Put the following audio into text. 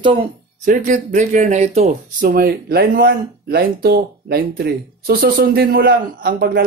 Itong circuit breaker na ito. So may line 1, line 2, line 3. So susundin mo lang ang paglalagay.